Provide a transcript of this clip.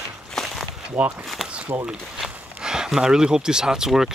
Walk slowly. Man, I really hope these hats work.